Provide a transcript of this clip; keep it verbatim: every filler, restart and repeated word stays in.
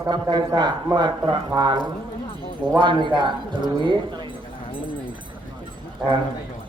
กับการกะมาตรฐาน หมู่ว่านนี่กะฉลุย อ่า